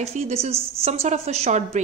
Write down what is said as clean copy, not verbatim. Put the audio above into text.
I feel this is some sort of a short break.